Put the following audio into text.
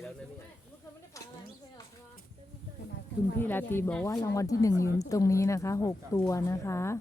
คุณพี่ราตรีบอกว่ารางวัลที่หนึ่งอยู่ตรงนี้นะคะ6ตัวนะคะ